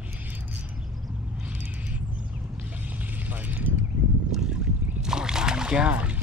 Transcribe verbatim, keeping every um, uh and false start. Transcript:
Oh my God.